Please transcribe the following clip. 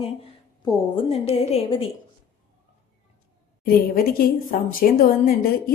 പോവുന്നുണ്ട് രേവതി. രേവതിക്ക് സംശയം തോന്നുന്നുണ്ട്.